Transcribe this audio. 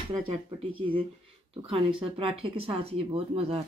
तरह चटपटी चीज़ें तो खाने के साथ, पराठे के साथ ये बहुत मज़ा।